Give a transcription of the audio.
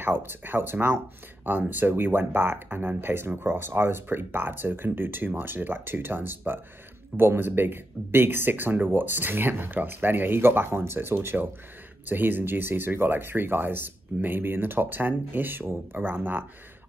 Helped him out. So we went back and then paced him across. I was pretty bad, so couldn't do too much. I did like 2 turns, but one was a big, big 600 watts to get him across. But anyway, he got back on, so it's all chill. So he's in GC, so we got like 3 guys maybe in the top 10-ish or around that.